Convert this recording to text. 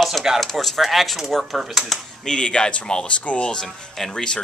Also got, of course, for actual work purposes, media guides from all the schools and research.